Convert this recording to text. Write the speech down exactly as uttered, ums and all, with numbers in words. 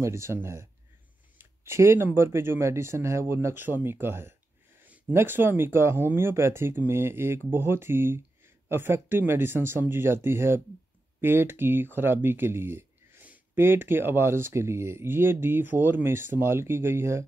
Medicine है। छः number पे जो मेडिसिन है वो नक्स वोमिका है। Nux vomica homeopathic में एक बहुत ही इफ़ेक्टिव मेडिसिन समझी जाती है पेट की ख़राबी के लिए, पेट के अवारज़ के लिए। ये डी फोर में इस्तेमाल की गई है।